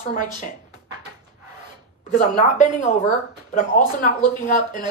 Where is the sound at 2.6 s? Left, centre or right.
Left.